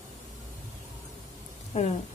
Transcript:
Voilà.